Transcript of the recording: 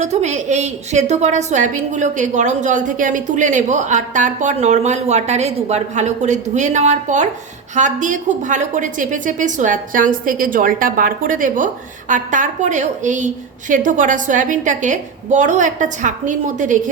প্রথমে এই সেদ্ধ করা সয়াবিনগুলোকে গরম জল থেকে আমি তুলে নেব, আর তারপর নর্মাল ওয়াটারে দুবার ভালো করে ধুয়ে নেওয়ার পর হাত দিয়ে খুব ভালো করে চেপে চেপে সয়া চাংস থেকে জলটা বার করে দেব। আর তারপরেও এই সেদ্ধ করা সয়াবিনটাকে বড় একটা ছাঁকনির মধ্যে রেখে